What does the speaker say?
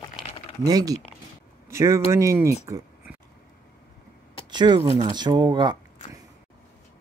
ネギ、チューブニンニク、チューブな生姜。